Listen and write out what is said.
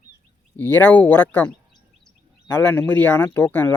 இரவு உறக்கம் நல்ல நிம்மதியான தூக்கம்.